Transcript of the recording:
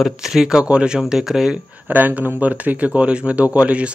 3 का कॉलेज हम देख रहे हैं। रैंक नंबर 3 के कॉलेज में दो कॉलेजेस।